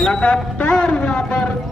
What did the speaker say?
लगातार यहाँ पर।